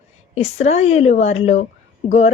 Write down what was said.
ఇశ్రాయేలు వారిలో ఘోర.